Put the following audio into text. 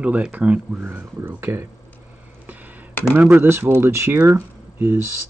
Handle that current, we're okay. Remember, this voltage here is